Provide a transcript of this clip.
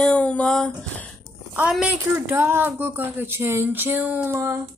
I make your dog look like a chinchilla.